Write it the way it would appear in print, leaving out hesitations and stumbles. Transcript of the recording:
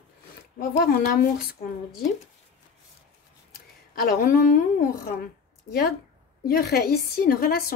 On va voir en amour ce qu'on nous dit. Alors, en amour, il y aurait ici une relation.